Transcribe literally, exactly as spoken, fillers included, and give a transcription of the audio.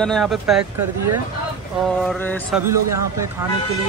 मैंने यहाँ पे पैक कर दी है और सभी लोग यहाँ पे खाने के लिए।